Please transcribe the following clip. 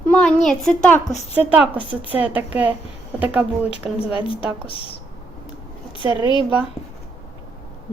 Ма, ні, це такос, оце таке, отака булочка називається такос. Це риба.